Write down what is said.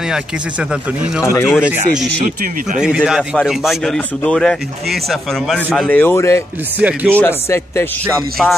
Alla chiesa di Sant'Antonino alle ore 16. Tutti invitati. Venitevi a fare un bagno di sudore in chiesa, a fare un bagno di sudore alle ore 17, champagne.